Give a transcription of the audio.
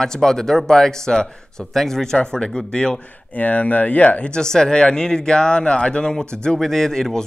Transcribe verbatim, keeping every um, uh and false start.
Much about the dirt bikes, uh, so thanks Richard for the good deal. And uh, yeah, he just said, hey, I need it gone. Uh, I don't know what to do with it. It was